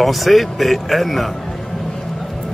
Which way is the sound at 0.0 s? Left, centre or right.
Centre.